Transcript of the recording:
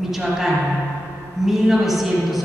Michoacán, 1900.